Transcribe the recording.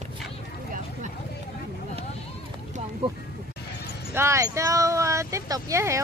Rồi tôi tiếp tục giới thiệu.